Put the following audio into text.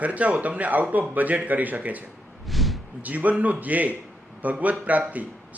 ખર્ચાઓ તમને out of budget કરી શકે છે. જીવનનું ધ્યેય ભગવત પ્રાપ્તિ.